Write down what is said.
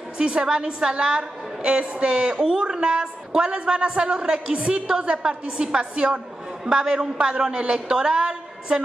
Si se van a instalar urnas, cuáles van a ser los requisitos de participación. Va a haber un padrón electoral. Se